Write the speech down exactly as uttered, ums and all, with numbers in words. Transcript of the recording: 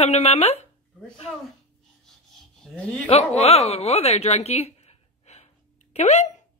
Come to Mama. Come on. Ready? Oh, whoa, whoa there, drunkie. Come in.